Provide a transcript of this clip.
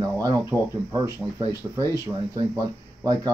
I don't talk to him personally face to face or anything, but like